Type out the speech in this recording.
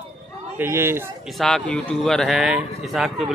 कि ये Isaac YouTuber हैं, इसाक के।